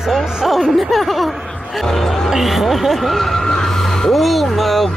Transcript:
Oh no. Oh my.